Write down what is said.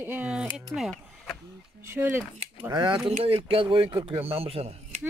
Etmiyor. Şöyle bak. Hayatımda ilk kez boyun kırkıyorum ben bu sene.